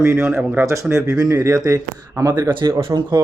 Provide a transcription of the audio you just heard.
union এবং রাজাসনের বিভিন্ন এরিয়াতে আমাদের কাছে অসংখ্য